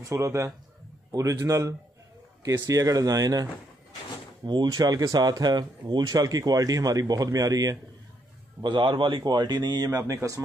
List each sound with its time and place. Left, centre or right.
0.0 s a man's voice: right
4.6 s speech: right
8.6 s speech: right